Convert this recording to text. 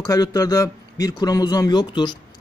Prokaryotlarda bir kromozom yoktur.